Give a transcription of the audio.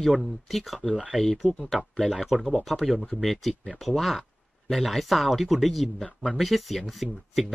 ยนตร์ที่ไอ้ผู้กำกับหลายๆคนก็บอกภาพยนตร์มันคือ magic เนี่ยเพราะว่าหลายๆ sound ที่คุณได้ยินน่ะมันไม่ใช่เสียงสิ่ง